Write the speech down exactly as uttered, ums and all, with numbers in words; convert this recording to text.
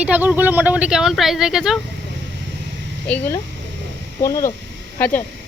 এই ঠাকুরগুলো মোটামুটি কেমন প্রাইস রেখেছো? এইগুলো পনেরো হাজার।